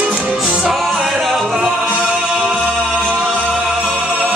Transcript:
Side of life.